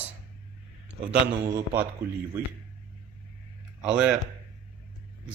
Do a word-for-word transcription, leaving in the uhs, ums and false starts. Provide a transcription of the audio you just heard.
В даному випадку лівий. Але